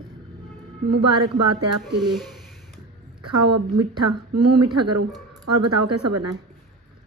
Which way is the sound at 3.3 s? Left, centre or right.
Right.